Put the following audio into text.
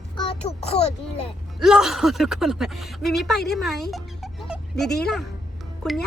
ก็ทุกคนแหละ รอทุกคนเลยมิมิไปได้ไหม ดีๆล่ะ คุณ